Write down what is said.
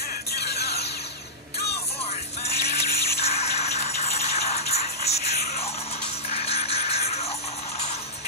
Can't give it up. Go for it, man.